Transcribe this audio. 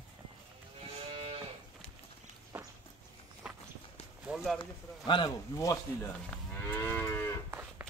Bolalariga Mana bu yuvoshliklar.